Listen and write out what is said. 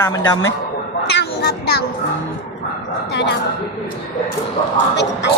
มันดำไหม ดำครับดำตาดำเป็น